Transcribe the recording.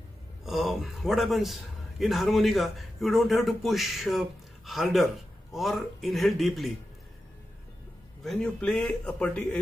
What happens in harmonica, you don't have to push harder or inhale deeply. When you play a particular,